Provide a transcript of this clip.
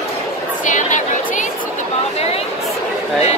Stand that rotates with the ball bearings. Right.